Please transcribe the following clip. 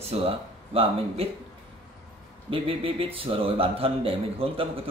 Sửa và mình biết sửa đổi bản thân để mình hướng tới một cái.